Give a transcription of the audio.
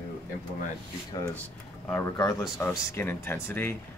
Implement because regardless of skin intensity,